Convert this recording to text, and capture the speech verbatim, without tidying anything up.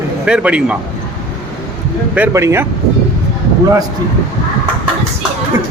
பேர் படிங்கம்மா, பேர் படிங்க. குணாஸ்டி.